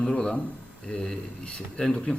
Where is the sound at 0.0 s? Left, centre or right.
Centre.